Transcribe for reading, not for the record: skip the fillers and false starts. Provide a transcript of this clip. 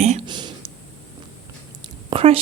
Crush.